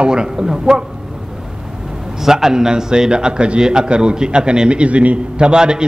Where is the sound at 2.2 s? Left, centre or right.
Centre.